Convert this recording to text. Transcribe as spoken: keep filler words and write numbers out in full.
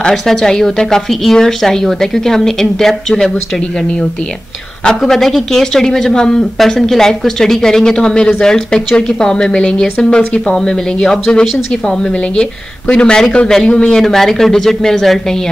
अरसा चाहिए होता है, काफ़ी ईयर्स चाहिए होता है, क्योंकि हमने इन डेप्थ जो है वो स्टडी करनी होती है। आपको पता है कि केस स्टडी में जब हम पर्सन की लाइफ को स्टडी करेंगे तो हमें रिजल्ट्स पिक्चर की फॉर्म में मिलेंगे, सिंबल्स की फॉर्म में मिलेंगे, ऑब्जर्वेशंस की फॉर्म में मिलेंगे, कोई न्यूमेरिकल वैल्यू में या न्यूमेरिकल डिजिट में रिजल्ट नहीं।